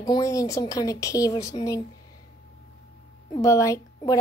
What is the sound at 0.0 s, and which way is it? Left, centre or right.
Speech, centre.